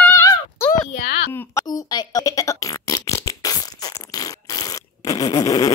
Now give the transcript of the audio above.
Yeah.